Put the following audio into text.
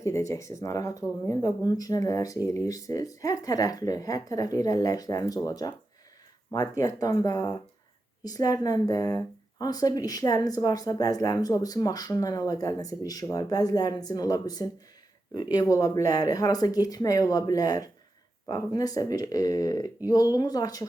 Gedəcəksiniz, narahat olmayın və bunun üçün də nələrsə eləyirsiniz. Hər tərəfli irəliləyişləriniz olacaq. Maddiyyatdan da, hisslərlə də, hansısa bir işləriniz varsa, bəziləriniz ola bilsin maşınla əlaqəli nəsə bir işi var, bəzilərinizin ola bilsin ev ola bilər, harasa getmək ola bilər. Bax, nəsə bir yolunuz açıqdır.